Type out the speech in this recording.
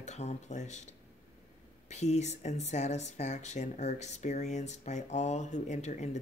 Accomplished. Peace and satisfaction are experienced by all who enter into